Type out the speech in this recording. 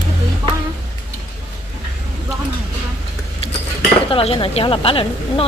Cái tao lo cho nó chỉ là bán là nó.